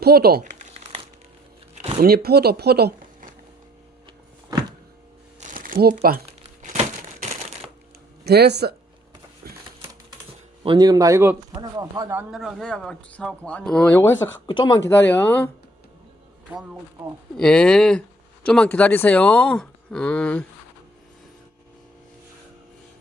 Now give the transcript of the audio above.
포도. 언니 포도, 포도. 호빵. 됐어. 언니 그럼 나 이거 그리고 밥 안 들어가야 사고 안 요거 해서 갖고 좀만 기다려. 돈 먹고. 예. 좀만 기다리세요.